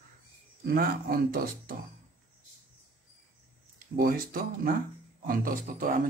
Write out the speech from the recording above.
ନା ଅନ୍ତସ୍ଥ, ବହିସ୍ଥ ନା ଅନ୍ତସ୍ଥ। ତ ଆମେ।